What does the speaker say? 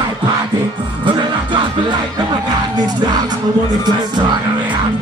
Party. When I lock off the light, I'm a garden dog. I'm a money fly.